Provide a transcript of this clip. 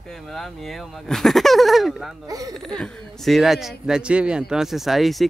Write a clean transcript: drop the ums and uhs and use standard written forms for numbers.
Que me da miedo más que hablando. Sí, da chivia, entonces ahí sí.